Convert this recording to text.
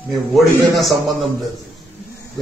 మేము ఓడిపోయినా సంబంధం లేదు.